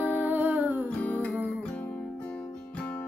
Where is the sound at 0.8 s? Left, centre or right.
Left.